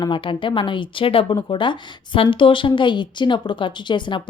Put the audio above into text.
అనమాట. అంటే మనం ఇచ్చే డబ్బును కూడా సంతోషంగా ఇచ్చినప్పుడు, ఖర్చు చేసినప్పుడు.